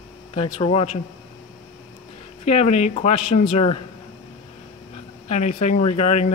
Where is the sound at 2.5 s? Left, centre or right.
Left.